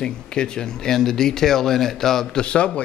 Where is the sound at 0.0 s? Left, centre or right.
Centre.